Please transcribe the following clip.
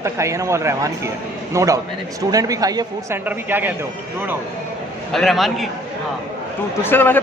तक खाई है ना वो अल रहमान की है, no doubt. Student भी खाई है, फूड सेंटर भी, क्या कहते हो? नो डाउट अल रहमान की। हाँ। तुझसे तो वैसे।